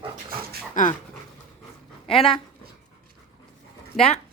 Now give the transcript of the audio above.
ആ എടാ ഡാ.